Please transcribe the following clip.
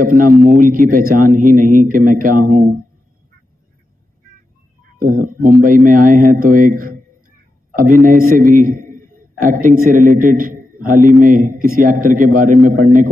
अपना मूल की पहचान ही नहीं कि मैं क्या हूँ। तो मुंबई में आए हैं तो एक अभिनय से भी, एक्टिंग से रिलेटेड हाल ही में किसी एक्टर के बारे में पढ़ने को।